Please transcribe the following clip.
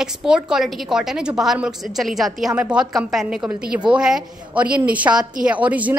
Export quality की cotton है जो बाहर मुल्क से चली जाती है, हमें बहुत कम पहनने को मिलती है, ये वो है। और ये निशात की है, ओरिजिनल।